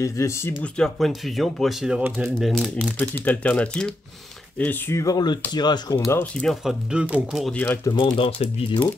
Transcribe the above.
Des 6 boosters point de fusion pour essayer d'avoir une petite alternative. Et suivant le tirage qu'on a, aussi bien on fera deux concours directement dans cette vidéo.